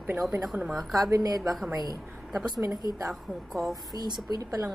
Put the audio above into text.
Pinopen ako ng mga cabinet, baka may... Tapos may nakita akong coffee. So, pwede palang